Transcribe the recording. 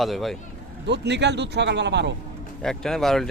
যাবে ভাই? দুধ নিকাল দুধ সকালবেলা 12। এক টানে 12।